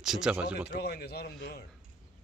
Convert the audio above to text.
진짜 마지막. 들어가 있는 사람들.